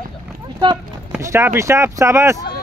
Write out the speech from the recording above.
Stop stop, शाबाश।